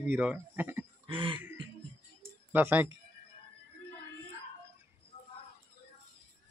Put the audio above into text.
P रहा है। ला फेंक।